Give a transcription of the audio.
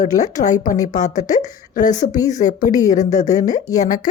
Try பண்ணி பார்த்துட்டு recipes எப்படி இருந்ததுன்னு எனக்கு.